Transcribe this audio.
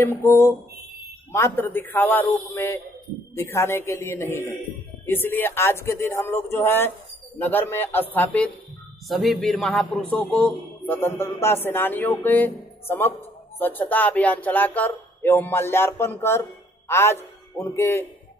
को मात्र दिखावा रूप में दिखाने के लिए नहीं है। इसलिए आज के दिन हम लोग जो है नगर में स्थापित सभी वीर महापुरुषों को, स्वतंत्रता सेनानियों के समक्ष स्वच्छता अभियान चलाकर एवं माल्यार्पण कर आज उनके।